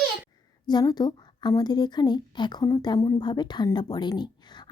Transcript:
জানো তো, আমাদের এখানে এখনও তেমনভাবে ঠান্ডা পড়েনি।